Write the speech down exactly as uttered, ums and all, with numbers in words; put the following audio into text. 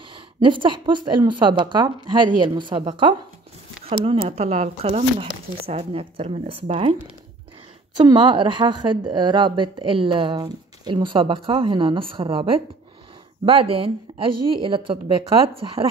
نفتح post المسابقة. هذه هي المسابقة. خلوني أطلع القلم لحتى يساعدني أكثر من إصبعي. ثم راح أخذ رابط المسابقة، هنا نسخ الرابط، بعدين أجي إلى التطبيقات. راح.